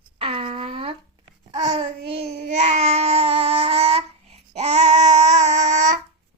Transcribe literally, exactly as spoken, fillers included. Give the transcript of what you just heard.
A. A. A.